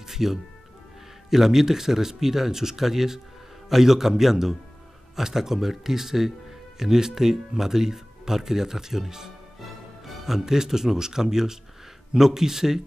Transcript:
Ficción. El ambiente que se respira en sus calles ha ido cambiando hasta convertirse en este Madrid parque de atracciones. Ante estos nuevos cambios, no quise.